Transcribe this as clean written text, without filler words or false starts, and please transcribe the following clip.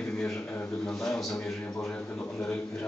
wyglądają zamierzenia Boże, jak będą one